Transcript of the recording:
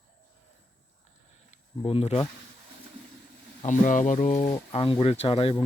বন্ধুরা, আমরা আবারও আঙ্গুরের চারা এবং